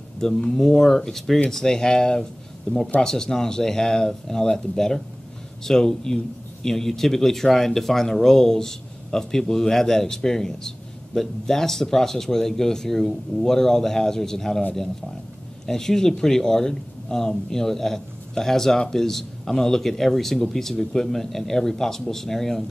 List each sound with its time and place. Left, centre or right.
0.4 s speech: centre
15.6 s speech: centre